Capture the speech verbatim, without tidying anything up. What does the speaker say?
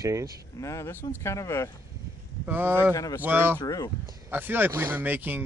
Changed? No, this one's kind of a, uh, kind of a straight well, through. I feel like we've been making.